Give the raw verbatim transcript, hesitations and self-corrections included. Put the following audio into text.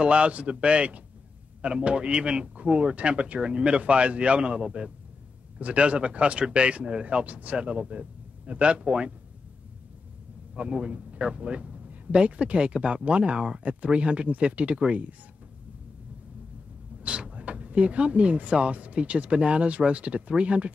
Allows it to bake at a more even, cooler temperature and humidifies the oven a little bit, because it does have a custard base in it, it helps it set a little bit. At that point, while moving carefully, Bake the cake about one hour at three hundred fifty degrees. The accompanying sauce features bananas roasted at three hundred.